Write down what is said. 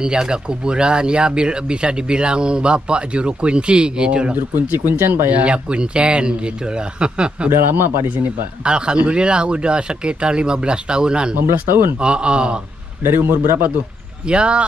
Menjaga kuburan ya, bisa dibilang bapak juru kunci gitu loh. Juru kunci kuncen Pak ya? Iya, kuncen gitu loh. Udah lama Pak di sini Pak? Alhamdulillah udah sekitar 15 tahunan. 15 tahun? Oh. Dari umur berapa tuh? Ya.